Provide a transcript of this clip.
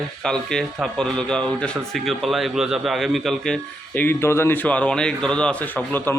কালকে। তারপরে লোক ওইটার সাথে সিঙ্গেল পাল্লা, এগুলো যাবে আগামীকালকে। এই দরজার নিচেও আরও অনেক দরজা আছে, সবগুলো তো।